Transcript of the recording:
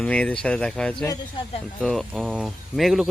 মেয়েদের সাথে দেখা হয়েছে। তো মেয়েগুলো।